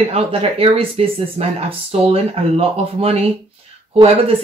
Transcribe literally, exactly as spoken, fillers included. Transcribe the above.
Out that an Aries businessman have stolen a lot of money. Whoever this